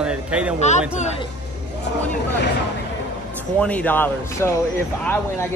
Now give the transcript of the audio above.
Caden will win tonight. $20 on it. $20. So if I win, I get